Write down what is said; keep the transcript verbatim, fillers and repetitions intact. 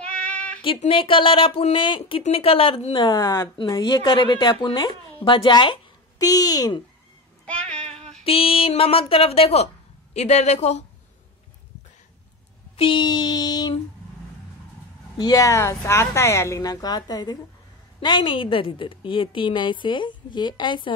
कितने कलर अपन ने, कितने कलर ये करे बेटे अपन ने बजाए? तीन तीन। मम्मा की तरफ देखो, इधर देखो, तीन। यस, आता है अलीना को आता है, देखो। नहीं नहीं, इधर इधर, ये तीन ऐसे, ये ऐसा।